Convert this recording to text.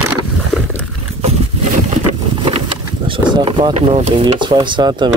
Não é só sapato não, tem que disfarçar também.